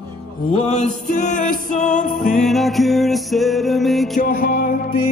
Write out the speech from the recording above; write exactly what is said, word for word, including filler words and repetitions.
Was there something I could have said to make your heart beat?